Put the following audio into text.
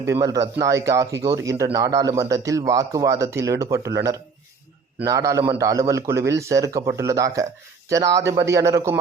பிமல் ரத்நாயக்க ஆகியோர் இன்று நாடாளுமன்றத்தில் வாக்குவாதத்தில் ஈடுபட்டுள்ளனர். நாடாளுமன்ற அலுவல் குழுவில் சேர்க்கப்பட்டுள்ளதாக ஜனாதிபதி அனுரகுமார.